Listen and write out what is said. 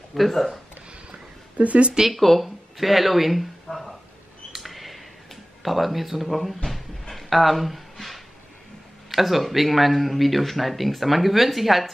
Das ist Deko für Halloween. Papa hat mich jetzt unterbrochen. Also wegen meinen Videoschneid-Dings. Man gewöhnt sich halt.